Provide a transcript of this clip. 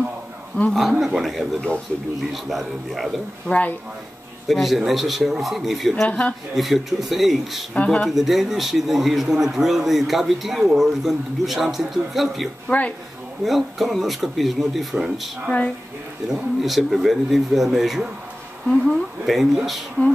I'm not going to have the doctor do this, that, and the other. Right. But it's a necessary thing. If your tooth aches, you go to the dentist, either he's going to drill the cavity or he's going to do something to help you. Right. Well, colonoscopy is no difference. Right. You know, it's a preventative measure, painless.